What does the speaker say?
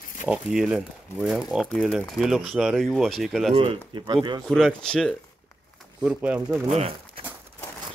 Oq yelin, bu ham oq yelin. Fe'li qushlari yuvosh ikkalasi. Bu kurakchi ko'rib qo'yamiz buni.